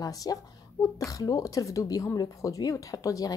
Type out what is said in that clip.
La cire وتدخلوا ترفدوا بهم le produit وتحطوا.